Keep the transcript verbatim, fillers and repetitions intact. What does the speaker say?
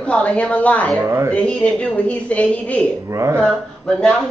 Calling him a liar Right. that he didn't do what he said he did. Right. Huh? But now.